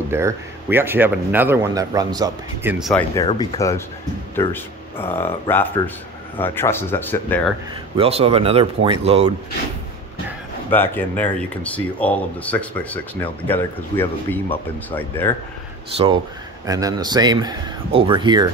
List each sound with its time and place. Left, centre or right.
0.1 s speech: centre
3.2 s speech: centre
7.9 s speech: right
10.7 s speech: centre
16.6 s speech: centre